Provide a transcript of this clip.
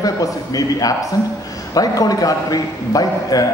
Positive may be absent. Right colic artery by